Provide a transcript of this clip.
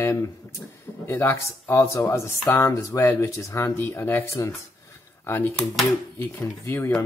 It acts also as a stand as well, which is handy and excellent. And you can view your